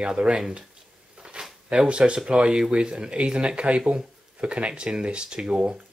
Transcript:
The other end. They also supply you with an Ethernet cable for connecting this to your